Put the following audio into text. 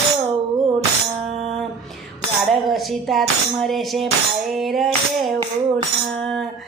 होऊन, वाड घसीता धर्मरेषे बाहेर येऊन.